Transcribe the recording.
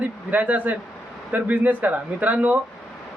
फिरायचं असेल तर बिझनेस करा मित्रांनो.